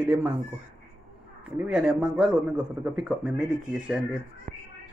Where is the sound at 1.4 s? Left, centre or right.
Centre.